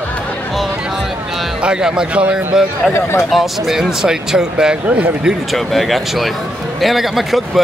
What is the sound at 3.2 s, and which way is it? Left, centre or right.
Speech, centre.